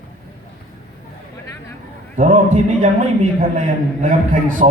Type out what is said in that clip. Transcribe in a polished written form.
แต่รอบทีมนี้ยังไม่มีคะแนนนะครับแข่ง